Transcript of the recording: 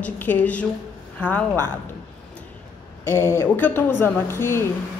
De queijo ralado. O que eu tô usando aqui